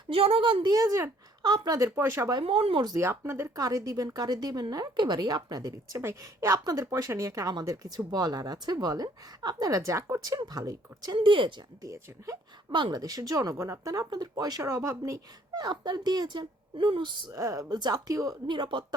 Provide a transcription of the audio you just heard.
জনগণ দিয়ে যান আপনাদের পয়সা ভাই, মন মর্জি, আপনাদের কারে দিবেন কারে দিবেন না একেবারেই আপনাদের ইচ্ছে ভাই। এ আপনাদের পয়সা নিয়ে কি আমাদের কিছু বলার আছে বলেন? আপনারা যা করছেন ভালোই করছেন, দিয়ে যান দিয়ে যান। হ্যাঁ, বাংলাদেশের জনগণ আপনারা, আপনাদের পয়সার অভাব নেই, হ্যাঁ, আপনারা দিয়ে যান। নুনুস জাতীয় নিরাপত্তা।